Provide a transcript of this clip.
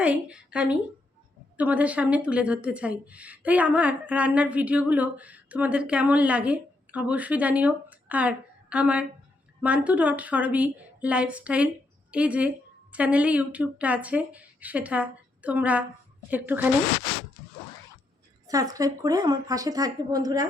তাই আমি তোমাদের সামনে তুলে ধরতে চাই। তাই আমার রান্নার ভিডিওগুলো তোমাদের কেমন লাগে অবশ্যই জানিও। আর আমার mantu.sarabi lifestyle এই যে চ্যানেলে ইউটিউবটা আছে, সেটা তোমরা একটুখানি সাবস্ক্রাইব করে আমার পাশে থাকবে বন্ধুরা।